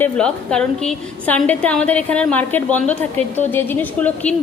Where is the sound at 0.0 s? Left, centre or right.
Centre.